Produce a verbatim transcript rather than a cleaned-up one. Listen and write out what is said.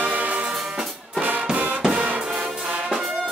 (no speech)